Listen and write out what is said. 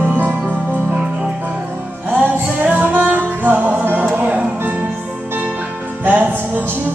I played all my cards. That's what you.